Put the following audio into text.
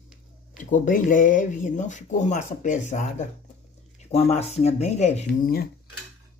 Ficou bem leve, não ficou massa pesada. Ficou uma massinha bem levinha.